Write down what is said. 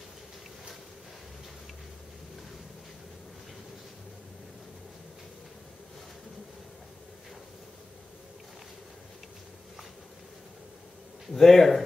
There.